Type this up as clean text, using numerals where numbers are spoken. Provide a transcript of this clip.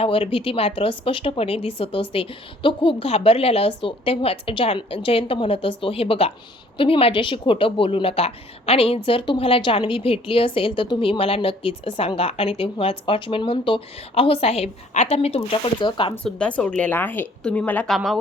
भीती मात्र स्पष्टपणे दिसत असते. तो खूप घाबरलेला असतो. तेव्हाच जयंत म्हणत असतो, हे बघा, तुम्ही माझ्याशी खोटं बोलू नका आणि जर तुम्हाला जान्हवी भेटली असेल तर तुम्ही मला नक्कीच सांगा. आणि तेव्हाच वॉचमॅन म्हणतो, अहो साहेब, आता मी तुमच्याकडचं कामसुद्धा सोडलेलं आहे, तुम्ही मला कामावर.